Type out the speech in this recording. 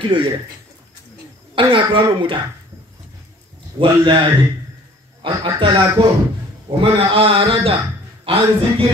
Hakkiloo yele. Ali ŋa Qur'aanoo muta. Wallahi. Atala ko, wa man a'rada an zikri.